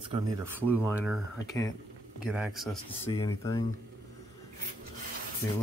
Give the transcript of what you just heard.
It's gonna need a flue liner. I can't get access to see anything.